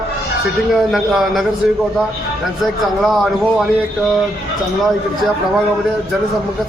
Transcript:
Sitting नगरसेवक होता. त्यांचा एक चांगला अनुभव आणि एक चांगला इकडच्या प्रभागामध्ये जनसंपर्क.